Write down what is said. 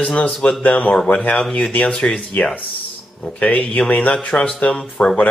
Business with them or what have you? The answer is yes. Okay, you may not trust them for whatever.